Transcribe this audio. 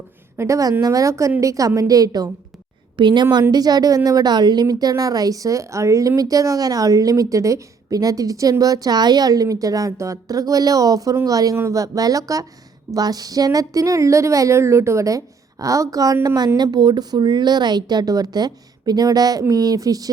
എന്നിട്ട് വന്നവരൊക്കെ ഉണ്ട് കമൻറ്റ് ചെയ്യട്ടോ. പിന്നെ മണ്ടി ചാടി വന്ന് ഇവിടെ അൺലിമിറ്റഡ് ആണ് റൈസ്, അൺലിമിറ്റഡ് നോക്കാൻ അൺലിമിറ്റഡ്. പിന്നെ തിരിച്ചു വരുമ്പോൾ ചായ അൺലിമിറ്റഡ് ആണ് കേട്ടോ. അത്രയ്ക്ക് വലിയ ഓഫറും കാര്യങ്ങളും വിലയൊക്കെ ഭക്ഷണത്തിനുള്ളൊരു വില ഉള്ളൂ കേട്ടോ ഇവിടെ. ആ കാണുന്ന മഞ്ഞ ബോർഡ് ഫുള്ള് റേറ്റാട്ടോ ഇവിടുത്തെ. പിന്നെ ഇവിടെ മീൻ ഫിഷ്.